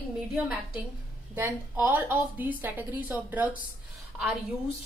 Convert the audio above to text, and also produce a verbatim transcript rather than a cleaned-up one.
Medium acting, then all of these categories of drugs are used.